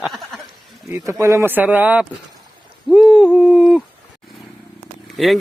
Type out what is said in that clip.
Dito pala masarap. Woohoo! Ayan.